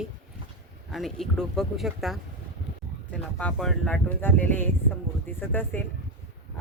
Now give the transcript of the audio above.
आणि इकडं बघू शकता, चला पापड लाटून झालेले समोर दिसत असेल.